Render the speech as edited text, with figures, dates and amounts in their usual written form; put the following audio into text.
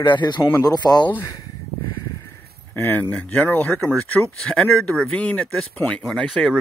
At his home in Little Falls, and General Herkimer's troops entered the ravine at this point. When I say a